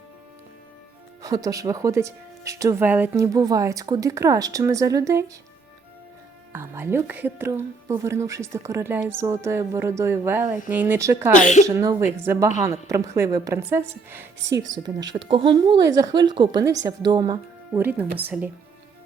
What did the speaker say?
Отож виходить, що велетні бувають куди кращими за людей. А малюк хитрун, повернувшись до короля із золотою бородою велетня і не чекаючи нових забаганок примхливої принцеси, сів собі на швидкого мула і за хвильку опинився вдома у рідному селі.